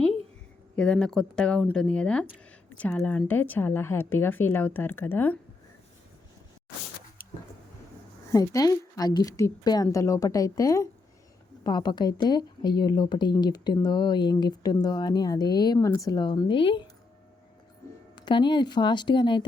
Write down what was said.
ఏదన్నా కొత్తగా ఉంటుంది కదా, చాలా అంటే చాలా హ్యాపీగా ఫీల్ అవుతారు కదా. అయితే ఆ గిఫ్ట్ ఇప్పే అంత లోపటైతే పాపకైతే అయ్యో లోపట ఏం గిఫ్ట్ ఉందో ఏం గిఫ్ట్ ఉందో అని అదే మనసులో ఉంది. కానీ అది ఫాస్ట్గానైతే.